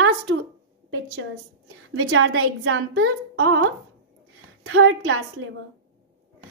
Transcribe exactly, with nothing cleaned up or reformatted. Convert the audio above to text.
Last two pictures, which are the examples of third class lever.